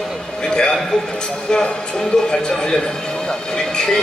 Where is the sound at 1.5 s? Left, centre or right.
Centre.